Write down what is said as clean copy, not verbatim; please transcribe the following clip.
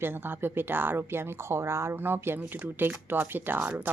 ပြန်စကားပြောဖြစ်တာတို့ပြန်ပြီးခေါ်တာတို့နော်ပြန်ပြီးတူတူ date သွားဖြစ်တာတို့။